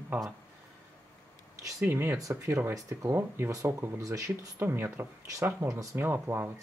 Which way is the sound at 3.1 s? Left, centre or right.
Right.